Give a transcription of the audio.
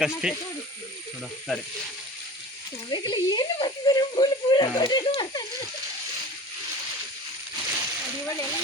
ಅಷ್ಟೇ ನೋಡು, ಸರಿ. ಏನು ಬರ್ತದೆ? ಪೂರ.